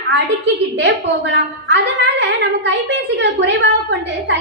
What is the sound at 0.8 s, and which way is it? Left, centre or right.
A woman's voice, right.